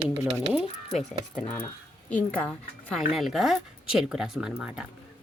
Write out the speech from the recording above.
ఇందులోనే వేసేస్తున్నాను. ఇంకా ఫైనల్గా చెరుకు రసం అనమాట.